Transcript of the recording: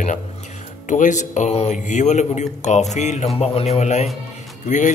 तो गाइस ये वाला वीडियो काफ़ी लंबा होने वाला है क्योंकि।